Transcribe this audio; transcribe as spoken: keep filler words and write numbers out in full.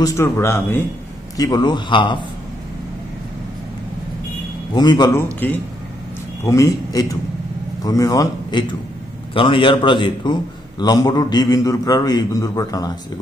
ত্ৰিভুজটোৰ পৰা আমি কি পালো? হাফ ভূমি পালো। কি ভূমি? এইটো ভূমি হ'ল এইটো, কাৰণ ইয়াৰ পৰা যিহেতু লম্বটো ডি বিন্দুৰ পৰা আৰু এই বিন্দুৰ পৰা টানা হৈছে।